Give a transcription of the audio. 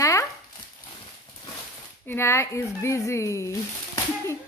Inaya? Inaya is busy.